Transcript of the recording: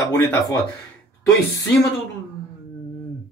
Bonita a foto. Tô em cima do.